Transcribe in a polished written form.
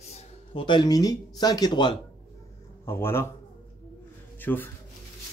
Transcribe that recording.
Hôtel mini 5 étoiles. Voilà، شوف.